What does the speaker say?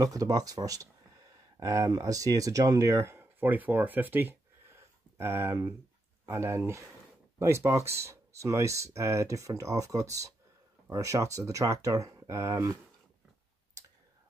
Look at the box first. As you see, it's a John Deere 4450. And then nice box, some nice different offcuts or shots of the tractor.